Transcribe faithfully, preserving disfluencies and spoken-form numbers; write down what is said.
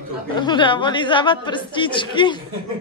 Dá olízávat prstíčky.